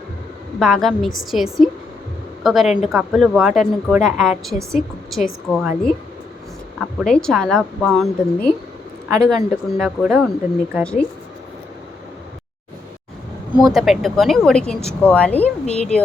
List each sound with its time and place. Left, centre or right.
0.6 s a woman's voice: centre
9.0 s speech: centre
9.3 s a woman's voice: centre
13.5 s a woman's voice: centre
15.6 s a woman's voice: left